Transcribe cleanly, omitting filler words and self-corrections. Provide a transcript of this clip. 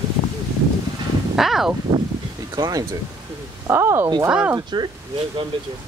How? He climbs it. He Oh, wow. climbs the tree? Yeah, climb the tree.